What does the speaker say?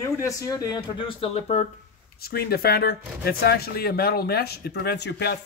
New this year, they introduced the Lippert Screen Defender. It's actually a metal mesh. It prevents your pet